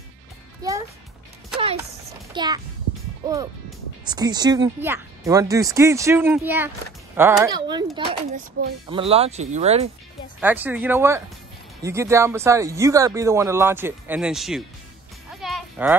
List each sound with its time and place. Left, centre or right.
0.6 s music: centre
1.6 s a sound: centre
4.0 s speech: centre
10.4 s speech: centre
15.4 s music: centre